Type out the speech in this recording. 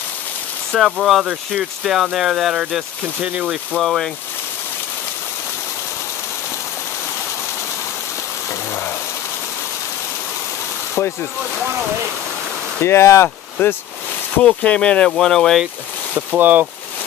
Several other chutes down there that are just continually flowing. Places. Yeah, this pool came in at 108, the flow.